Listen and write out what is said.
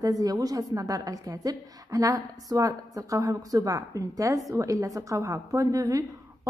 Thèse هي وجهة نظر الكاتب. هنا سواء تلقاوها مكتوبة une thèse والا تلقاوها point de vue.